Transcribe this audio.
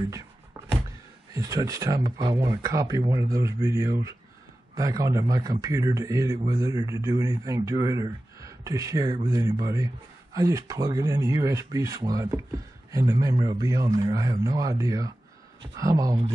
In such time, if I want to copy one of those videos back onto my computer to edit with it or to do anything to it or to share it with anybody, I just plug it in the USB slot and the memory will be on there. I have no idea how long.